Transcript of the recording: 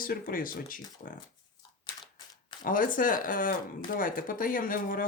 Сюрприз очікує. Але це, давайте, по таємним ворогам.